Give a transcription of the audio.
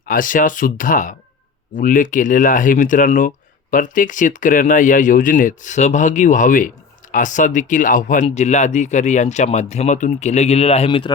अशासुद्धा उल्लेख केलेला आहे. मित्रांनो, प्रत्येक शेतकऱ्यांना या योजनेत सहभागी व्हावे असा देखील आव्हान जिल्हाधिकारी यांच्या माध्यमातून केलं गेलेलं आहे. मित्रांनो.